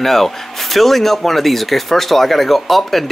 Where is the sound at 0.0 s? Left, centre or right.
Centre.